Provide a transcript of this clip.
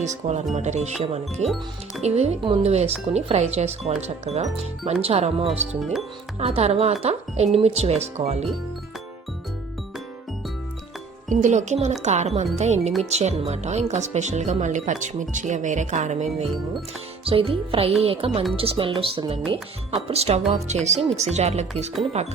తీసుకోవాలన్నమాట రేషియో మనకి. ఇవి ముందు వేసుకుని ఫ్రై చేసుకోవాలి చక్కగా, మంచి అరోమా వస్తుంది. ఆ తర్వాత ఎండుమిర్చి వేసుకోవాలి. ఇందులోకి మన కారం అంతా ఎండుమిర్చి అనమాట. ఇంకా స్పెషల్గా మళ్ళీ పచ్చిమిర్చి వేరే కారం ఏం వేయము. సో ఇది ఫ్రై అయ్యాక మంచి స్మెల్ వస్తుందండి. అప్పుడు స్టవ్ ఆఫ్ చేసి మిక్సీ జార్లోకి తీసుకుని పక్కన.